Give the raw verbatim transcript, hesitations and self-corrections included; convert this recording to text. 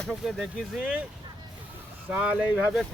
দর্শককে দেখেছি চাল এইভাবে।